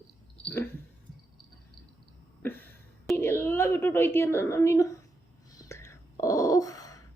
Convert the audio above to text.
ನೀನೆಲ್ಲ ಬಿಟ್ಬಿಟ್ಟು ಹೋಯ್ತೀಯ ನನ್ನ ನೀನು. ಓಹ್.